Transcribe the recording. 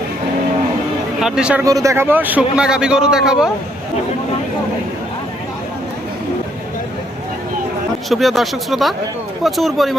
হাড্ডিসার গরু দেখাবো, শুকনা গাভী গরু দেখাবো। সুপ্রিয় দর্শক শ্রোতা, প্রচুর পরিমাণ।